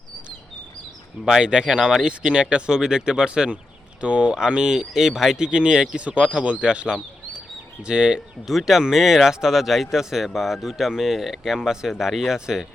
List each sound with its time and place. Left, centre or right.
1.4 s speech: centre
5.5 s speech: centre
8.4 s speech: centre